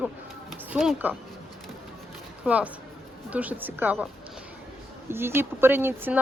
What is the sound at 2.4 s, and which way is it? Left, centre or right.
Speech, centre.